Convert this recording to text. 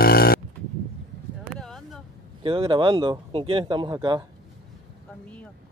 ¿Quedó grabando? Quedó grabando. ¿Con quién estamos acá? Conmigo.